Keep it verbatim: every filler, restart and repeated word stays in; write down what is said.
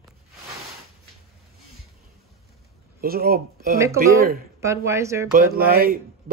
Those are all uh, Michelob, beer. Budweiser, Bud Bud Light. Light.